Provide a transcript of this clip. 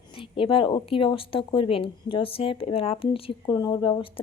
এবার ওর কী ব্যবস্থা করবেন জজ সাহেব? এবার আপনি ঠিক করুন ওর ব্যবস্থা।